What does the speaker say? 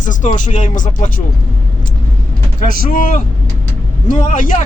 З того, що я йому заплачу. Кажу, ну а як?